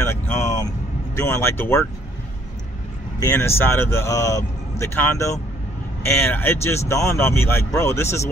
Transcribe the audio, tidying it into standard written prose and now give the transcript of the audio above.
Doing like the work, being inside of the condo, and it just dawned on me like, bro, this is